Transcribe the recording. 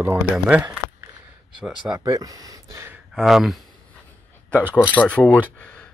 Line down there, so that's that bit. That was quite straightforward.